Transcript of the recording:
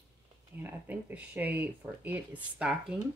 And I think the shade for it is Stocking.